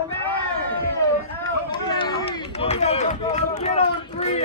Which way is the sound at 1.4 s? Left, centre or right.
Centre.